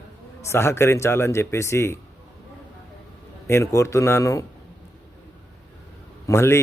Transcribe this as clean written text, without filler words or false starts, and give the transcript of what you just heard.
సహకరించాలని చెప్పేసి నేను కోరుతున్నాను. మళ్ళీ.